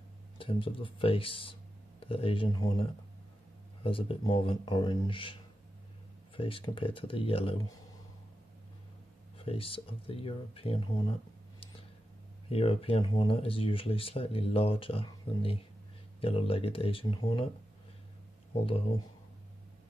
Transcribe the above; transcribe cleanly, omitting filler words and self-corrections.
In terms of the face, the Asian hornet has a bit more of an orange face compared to the yellow face of the European hornet. The European hornet is usually slightly larger than the yellow-legged Asian hornet, although